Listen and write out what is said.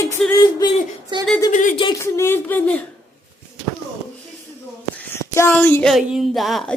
Seyredebileceksiniz beni. Seyredebileceksiniz beni. Canlı yayında.